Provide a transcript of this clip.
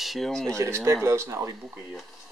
Jongen, Beetje respectloos naar al die boeken hier.